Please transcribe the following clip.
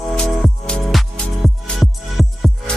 (no speech)